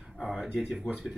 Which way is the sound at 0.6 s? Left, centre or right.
Centre.